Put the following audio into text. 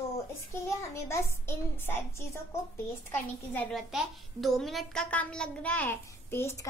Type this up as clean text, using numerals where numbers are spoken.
तो इसके लिए हमें बस इन सारी चीज़ों को पेस्ट करने की ज़रूरत है। 2 मिनट का काम लग रहा है पेस्ट।